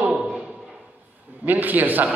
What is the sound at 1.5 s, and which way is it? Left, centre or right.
Speech, right.